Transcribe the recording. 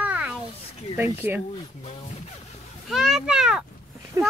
Thank you. How about?